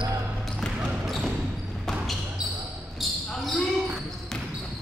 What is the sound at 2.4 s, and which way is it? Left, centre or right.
Basketball bounce, left.